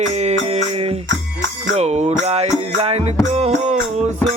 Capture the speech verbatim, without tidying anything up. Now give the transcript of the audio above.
দৌড়াই যাইন গো।